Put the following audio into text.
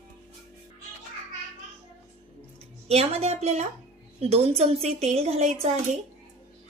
यामध्ये आपल्याला 2 चमचे तेल घालायचं आहे.